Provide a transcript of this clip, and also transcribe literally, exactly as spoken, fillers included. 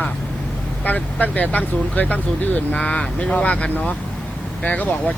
ตั้งตั้งแต่ตั้งศูนย์เคยตั้งศูนย์ที่อื่นมา ไม่ได้ว่ากันเนาะ แกก็บอกว่า